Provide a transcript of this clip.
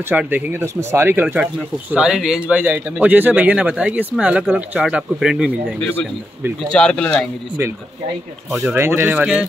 Chart देखेंगे तो उसमें सारे कलर चार्ट में खूबसूरत सारे range wise item है। और जैसे भैया ने बताया कि इसमें अलग अलग चार्ट आपको प्रिंट भी मिल जाएंगे। बिल्कुल जी, बिल्कुल। 4 कलर आएंगे जी। बिल्कुल। और जो रेंज रहने वाली है।